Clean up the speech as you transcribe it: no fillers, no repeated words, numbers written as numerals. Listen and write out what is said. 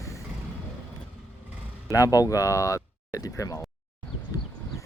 လမ်းပေါက်ကဒီဖက်မှာ။